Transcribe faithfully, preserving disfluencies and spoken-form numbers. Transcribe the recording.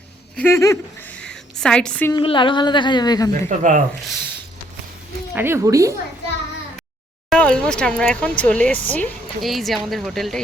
Site সিনগুলো আরো ভালো দেখা যাবে এখান থেকে। আরে হরি, অলমোস্ট আমরা এখন চলে এসেছি। এই যে আমাদের হোটেলটা।